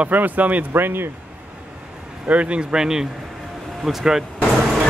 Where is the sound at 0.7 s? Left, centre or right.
Right.